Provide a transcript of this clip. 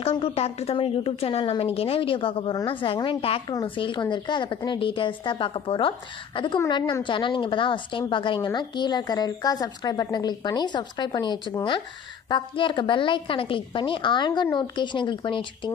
Welcome to tractor Tamil YouTube channel. நம்ம இன்றைக்கி என்ன வீடியோ பார்க்க போகிறோம்னா, second hand tractor ஒன்று சேலுக்கு வந்திருக்கு. அதை பற்றின டீட்டெயில்ஸ் தான் பார்க்க போகிறோம். அதுக்கு முன்னாடி நம்ம சேனல் நீங்கள் இப்போ தான் ஃபஸ்ட் டைம் பார்க்குறீங்கன்னா கீழே இருக்க red colour subscribe பட்டனை கிளிக் பண்ணி சப்ஸ்கிரைப் பண்ணி வச்சுக்கோங்க. பக்கத்தில் இருக்க பெல் ஐக்கானை கிளிக் பண்ணி ஆன்கர் நோட்டிஃபிகேஷனை கிளிக் பண்ணி வச்சுக்கிட்டிங்கன்னா.